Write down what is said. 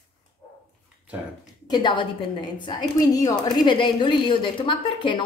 Certo. Che dava dipendenza. E quindi io, rivedendoli lì, ho detto: ma perché non